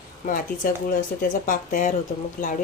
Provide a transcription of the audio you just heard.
मातीचा गूळ असतो त्याचा पाक तयार होतो, मग लाडू.